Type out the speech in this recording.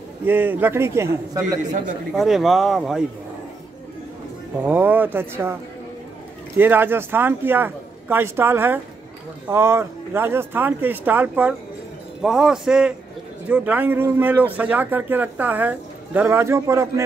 ये लकड़ी के हैं? सब लकड़ी। अरे वाह भाई वाह, बहुत अच्छा। ये राजस्थान का स्टॉल है और राजस्थान के स्टॉल पर बहुत से जो ड्राइंग रूम में लोग सजा करके रखता है, दरवाजों पर अपने।